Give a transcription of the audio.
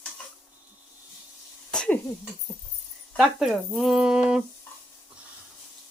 রাখতে।